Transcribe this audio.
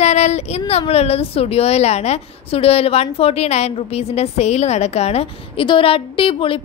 Channel. ഇന്ന് നമ്മളുള്ളത് സുഡിയോയിലാണ്. സുഡിയോയിൽ 149 റുപ്പീസിന്റെ sale നടക്കുകയാണ്. ഇതൊരു അടിപൊളി.